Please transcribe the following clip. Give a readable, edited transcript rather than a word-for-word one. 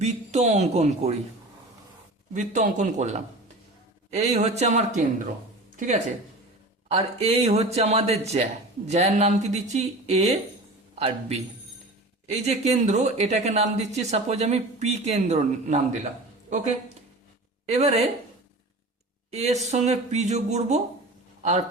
বৃত্ত অঙ্কন করি। বৃত্ত অঙ্কন করলাম, এই হচ্ছে আমার কেন্দ্র, ঠিক আছে? আর এই হচ্ছে আমাদের জ্যা, জ্যার নাম কি দিচ্ছি? এ আর বি। এই যে কেন্দ্র, এটাকে নাম দিচ্ছি, সাপোজ আমি পি কেন্দ্র নাম দিলাম, ওকে। এবারে এর সঙ্গে পি যোগ করব আর।